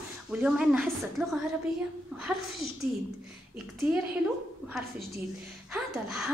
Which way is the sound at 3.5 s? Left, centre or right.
Centre.